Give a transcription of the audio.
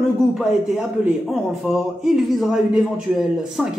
Legoup a été appelé en renfort, il visera une éventuelle 5e